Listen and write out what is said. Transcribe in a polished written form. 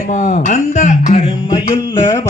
அந்த அருமையுள்ள.